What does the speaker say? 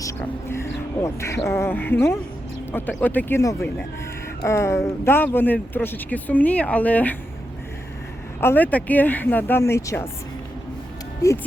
От, ну, отакі новини. Да, вони трошечки сумні, але таке на даний час. І